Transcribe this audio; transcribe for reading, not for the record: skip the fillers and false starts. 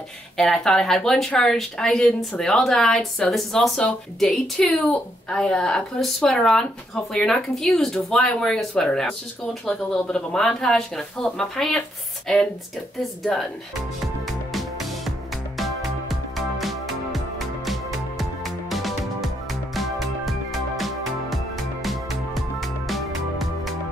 And I thought I had one charged, I didn't, so they all died. So this is also day two. I put a sweater on. Hopefully you're not confused of why I'm wearing a sweater now. Let's just go into like a little bit of a montage. I'm gonna pull up my pants and get this done.